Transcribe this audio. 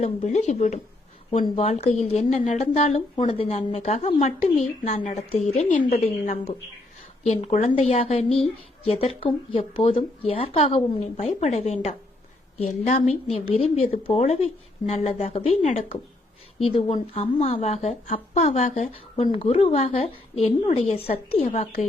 விலகிவிடும். உன் வாழ்க்கையில் என்ன நடந்தாலும் உனது நன்மைக்காக மட்டுமே நான் நடத்துகிறேன் என்பதை நம்பு. என் குழந்தையாக நீ எதற்கும் எப்போதும் யாருக்காகவும் நீ பயப்பட வேண்டாம். எல்லாமே நீ விரும்பியது போலவே நல்லதாகவே நடக்கும். இது உன் அம்மாவாக, அப்பாவாக, உன் குருவாக என்னுடைய சத்திய வாக்கு.